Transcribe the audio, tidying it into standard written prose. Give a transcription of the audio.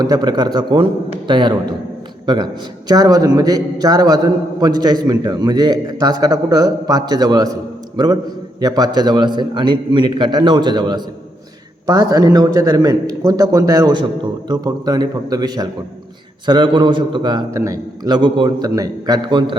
कोणत्या प्रकारचा कोन तयार होतो? बघा, 4 वाजून म्हणजे 4 वाजून 45 मिनटं, म्हणजे तास काटा कुठं? 5च्या जवळ असेल, बरोबर? या 5च्या जवळ असेल आणि मिनिट काटा 9च्या जवळ असेल. 5 आणि 9च्या दरम्यान कोणता कोन तयार होऊ शकतो? तो फक्त आणि फक्त विशाल कोन. सरळ कोन होऊ शकतो का? तर नाही. लघु कोन तर नाही. काटकोन तर.